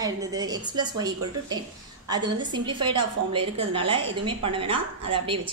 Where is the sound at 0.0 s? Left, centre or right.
Centre.